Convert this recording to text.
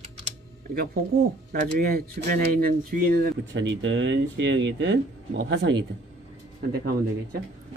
그러니까 보고 나중에 주변에 있는 주인은 부천이든 시흥이든 뭐 화성이든 선택하면 되겠죠.